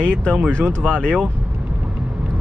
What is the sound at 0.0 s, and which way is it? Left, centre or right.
Speech, left.